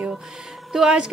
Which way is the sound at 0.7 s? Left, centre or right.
Centre.